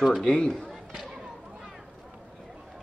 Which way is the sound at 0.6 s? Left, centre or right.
Centre.